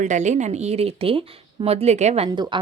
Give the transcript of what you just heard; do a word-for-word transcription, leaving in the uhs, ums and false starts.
ಅಲ್ಲಿ ನಾನು ಈ ರೀತಿ ಮೊದಲಿಗೆ ಒಂದು.